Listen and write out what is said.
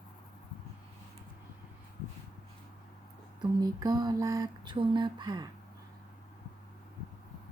ตรงนี้ก็ลากช่วงหน้าผาก